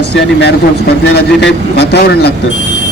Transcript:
असते आणि मॅरेथॉन स्पर्धेला जे काही वातावरण लागतं.